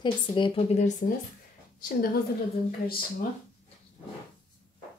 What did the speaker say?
Tepside yapabilirsiniz. Şimdi hazırladığım karışımı